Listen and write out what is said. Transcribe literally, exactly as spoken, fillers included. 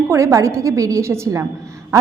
করে বাড়ি থেকে বেরিয়ে এসেছিলাম। আর।